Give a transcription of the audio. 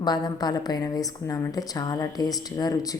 బాదం పాల పైన వేసుకున్నామంటే చాలా టేస్ట్గా రుచి.